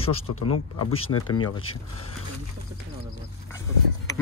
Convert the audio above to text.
Еще что-то. Ну, обычно это мелочи.